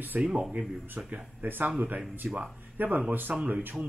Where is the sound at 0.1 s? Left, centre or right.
Right.